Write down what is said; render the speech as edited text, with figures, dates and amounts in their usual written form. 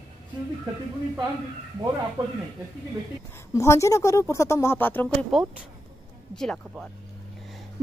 ସେ ଯଦି କ୍ଷତିପୂରଣ ପାଆନ୍ତି, ମୋର ଆପତ୍ତି ନାହିଁ। ଏତିକି ଲେଖି। ଭଞ୍ଜନଗରରୁ ପୁରୁଷୋତ୍ତମ ମହାପାତ୍ରଙ୍କ ରିପୋର୍ଟ, ଜିଲ୍ଲା ଖବର।